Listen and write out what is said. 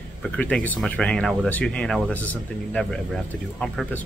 But crew, thank you so much for hanging out with us. You hanging out with us is something you never ever have to do on purpose.